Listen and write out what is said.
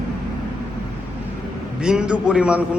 বিন্দু পরিমাণ কোনো।